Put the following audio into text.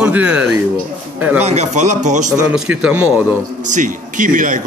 Ordine d'arrivo. Manca a farla apposta. L'avranno scritto a modo. Sì, chi mi dai?